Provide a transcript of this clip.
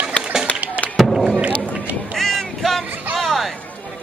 In comes I.